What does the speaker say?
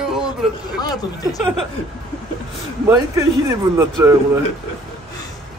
ハート見てんじゃん。毎回ヒデブになっちゃうよこれ。